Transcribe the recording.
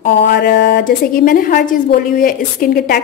और जैसे कि मैंने हर चीज़ बोली हुई है, स्किन के।